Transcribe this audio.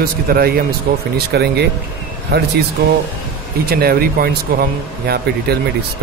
की तरह ही हम इसको फिनिश करेंगे। हर चीज़ को, each and every points को हम यहाँ पे डिटेल में डिस्कस।